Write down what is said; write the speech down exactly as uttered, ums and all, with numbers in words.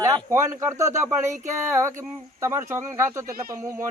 એટલે ફોન કરતો હતો પણ એ કે હવે કે તમારો શોખીન ખાતો હતો એટલે પણ હું.